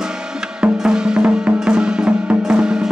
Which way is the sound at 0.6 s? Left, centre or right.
Centre.